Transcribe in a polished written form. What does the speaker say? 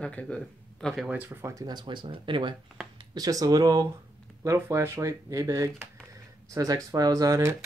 Okay, light's reflecting, that's why it's not. Anyway, it's just a little flashlight, yay big. It says Xfiles on it.